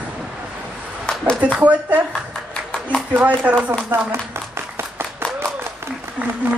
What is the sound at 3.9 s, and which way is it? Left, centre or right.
Speech, right.